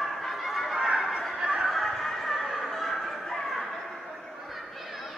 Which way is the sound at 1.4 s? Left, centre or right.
Centre.